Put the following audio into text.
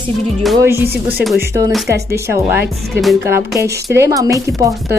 Esse vídeo de hoje. Se você gostou, não esquece de deixar o like, se inscrever no canal, porque é extremamente importante.